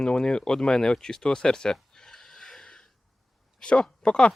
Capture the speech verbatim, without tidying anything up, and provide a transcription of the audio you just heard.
Ну, вони від мене, від чистого серця. Все, пока.